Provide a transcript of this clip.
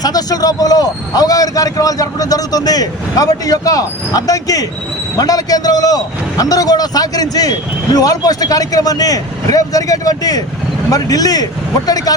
సదస్సుల రూపంలో అవగాహన కార్యక్రమాలు జరపడం జరుగుతుంది. కాబట్టి ఈ యొక్క అద్దంకి మండల కేంద్రంలో అందరూ కూడా సహకరించి మీ వాల్ పోస్ట్ కార్యక్రమాన్ని రేపు జరిగేటువంటి మరి ఢిల్లీ ముట్టడి.